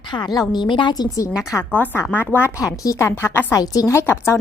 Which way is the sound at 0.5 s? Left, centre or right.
Left.